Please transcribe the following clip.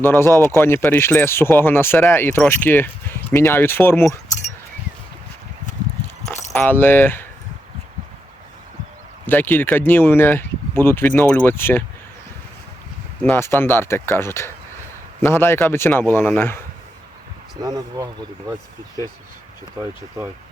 Одноразово коні перейшли з сухого на сире і трошки міняють форму. Але декілька днів вони будуть відновлюватися на стандарт, як кажуть. Нагадай, яка би ціна була на неї. Ціна на двох буде 25 тисяч, чи той, чи той.